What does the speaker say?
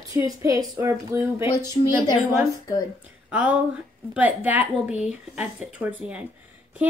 Toothpaste or blue, which means they're both good. But that will be towards the end.